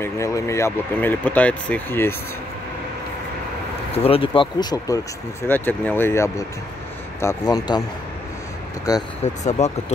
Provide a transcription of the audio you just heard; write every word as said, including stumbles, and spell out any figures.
Гнилыми яблоками или пытается их есть. Ты вроде покушал только что, нифига тебе гнилые яблоки. Так, вон там такая какая-то собака.